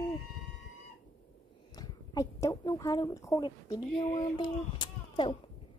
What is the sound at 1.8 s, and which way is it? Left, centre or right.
A woman's voice, centre.